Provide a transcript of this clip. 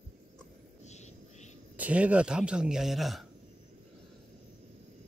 제가 탐사한 게 아니라.